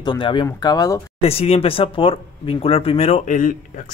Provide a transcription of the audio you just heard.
Donde habíamos cavado. Decidí empezar por vincular primero el